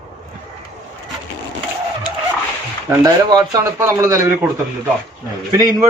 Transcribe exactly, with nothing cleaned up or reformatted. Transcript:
രണ്ടായിരം വാട്ട്സ് ആണ് ഇപ്പൊ നമ്മൾ നിലവിൽ കൊടുത്തിട്ടുണ്ട് കേട്ടോ. പിന്നെ ഇൻവെർട്ടർ.